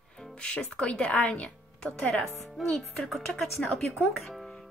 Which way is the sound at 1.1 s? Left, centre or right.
Left.